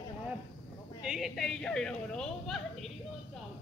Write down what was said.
Chỉ cái tay gì rồi đủ quá, chỉ đi hơn rồi.